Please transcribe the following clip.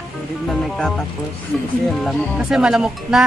Hindi na nagtatapos kasi lamok. Kasi malamok na.